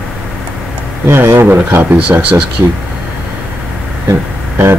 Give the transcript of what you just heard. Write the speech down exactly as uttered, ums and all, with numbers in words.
Yeah, I am going to copy this access key and add.